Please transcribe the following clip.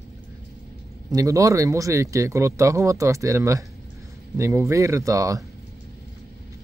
Niin kuin normin musiikki kuluttaa huomattavasti enemmän niin kuin virtaa.